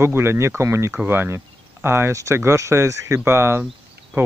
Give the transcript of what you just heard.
W ogóle niekomunikowanie. A jeszcze gorsze jest chyba.